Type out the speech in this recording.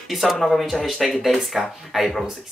E sobe novamente a hashtag 10K aí pra vocês.